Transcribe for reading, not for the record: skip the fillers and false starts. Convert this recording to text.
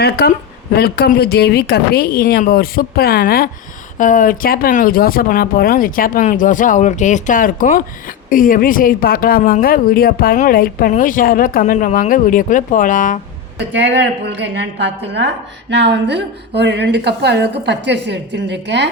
வணக்கம், welcome to Devi cafe. இது நம்ம ஒரு சூப்பரான சேப்பங்கிழங்கு தோசை பண்ண போகிறோம். இந்த சேப்பங்கிழங்கு தோசை அவ்வளோ டேஸ்ட்டாக இருக்கும். இது எப்படி செய்து பார்க்கலாம் வாங்க. வீடியோ பாருங்கள், லைக் பண்ணுங்கள், ஷேர் பண்ணுங்கள், கமெண்ட் பண்ணுவாங்க. வீடியோக்குள்ளே போகலாம். தேவையான பொருட்கள் என்னென்னு பார்த்துக்கலாம். நான் வந்து ஒரு 2 கப்பு அளவுக்கு பச்சரிசி எடுத்துட்டுருக்கேன்.